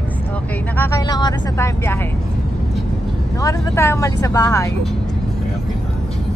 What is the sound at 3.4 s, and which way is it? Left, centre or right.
Speech, centre.